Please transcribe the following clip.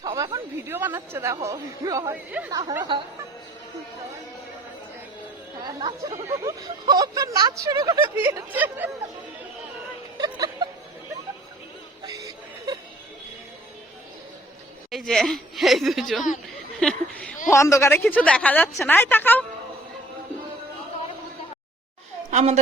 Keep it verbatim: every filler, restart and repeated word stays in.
সব এখন ভিডিও বানাচ্ছে দেখো। হ্যাঁ, নাচ, ও তো নাচ শুরু করে দিয়েছে। এই যে এই দুজন, অন্ধকারে কিছু দেখা যাচ্ছে না, এই তাকাও। আমাদের।